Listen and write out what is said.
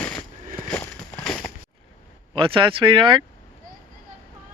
What's that, sweetheart?